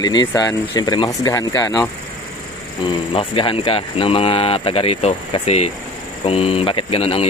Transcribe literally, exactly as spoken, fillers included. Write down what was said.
Linisan, syempre mahusgahan ka, no? Mm, mahusgahan ka ng mga taga rito kasi kung bakit ganun ang